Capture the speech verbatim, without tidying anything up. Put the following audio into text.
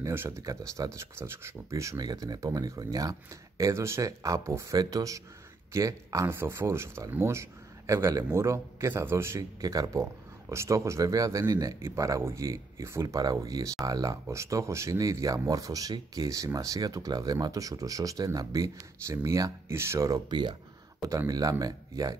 Νέους αντικαταστάτες που θα τους χρησιμοποιήσουμε για την επόμενη χρονιά, έδωσε από φέτος και ανθοφόρους οφθαλμούς, έβγαλε μούρο και θα δώσει και καρπό. Ο στόχος βέβαια δεν είναι η παραγωγή, η full παραγωγή, αλλά ο στόχος είναι η διαμόρφωση και η σημασία του κλαδέματος, ούτως ώστε να μπει σε μια ισορροπία. Όταν μιλάμε για